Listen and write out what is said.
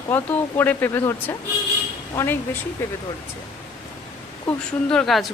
কত করে পেঁপে ধরছে, অনেক বেশি পেঁপে ধরছে। খুব সুন্দর গাছ।